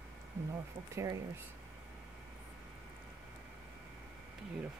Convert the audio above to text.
Norfolk Terriers. Beautiful.